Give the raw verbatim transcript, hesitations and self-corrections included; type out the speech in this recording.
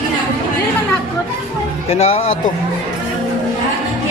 Hindi man hakot. Kaya ato.